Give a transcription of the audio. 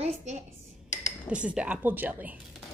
What is this? This is the apple jelly.